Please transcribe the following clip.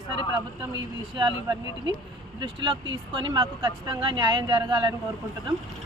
సరే, ప్రభుత్వం ఈ విషయాలు ఇవన్నిటిని దృష్టిలోకి తీసుకొని మాకు ఖచ్చితంగా న్యాయం జరగాలని కోరుకుంటున్నాం.